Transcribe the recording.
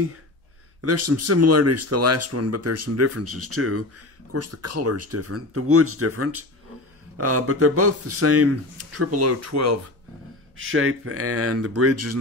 There's some similarities to the last one, but there's some differences too. Of course, the color's different, the wood's different, but they're both the same 00012 shape, and the bridge is in